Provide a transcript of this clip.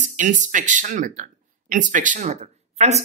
Inspection method. Inspection method. Friends,